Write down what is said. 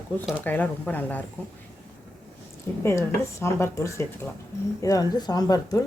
சுரக்காயெல்லாம் ரொம்ப நல்லாயிருக்கும். இப்போ இதில் வந்து சாம்பார் தூள் சேர்த்துக்கலாம். இதை வந்து சாம்பார் தூள்.